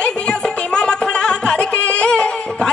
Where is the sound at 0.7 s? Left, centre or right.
Centre.